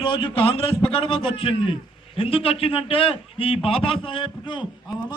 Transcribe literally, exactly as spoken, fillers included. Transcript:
రోజు కాంగ్రెస్ గడపకు వచ్చింది. ఎందుకు వచ్చిందంటే ఈ బాబాసాహెబ్ను అవమాన.